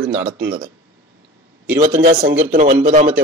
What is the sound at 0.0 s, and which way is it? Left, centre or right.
Speech, right.